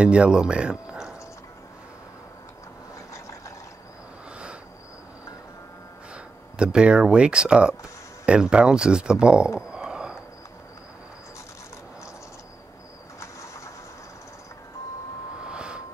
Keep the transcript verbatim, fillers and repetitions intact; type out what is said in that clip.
And Yellowman. The bear wakes up and bounces the ball.